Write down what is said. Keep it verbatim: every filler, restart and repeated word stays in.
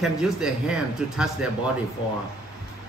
Can use their hand to touch their body for.